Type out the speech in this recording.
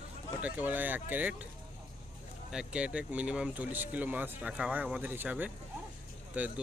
ওটাকে বলা হয় এক ক্যারেট। এক ক্যারেটে মিনিমাম 40 কিলো মাছ রাখা হয় আমাদের হিসাবে। তো।